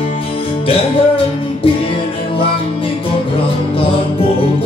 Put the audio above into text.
Tähän pienen lammikon rantaan.